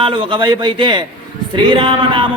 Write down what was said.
ఒకవైపు అయితే శ్రీరామనామం.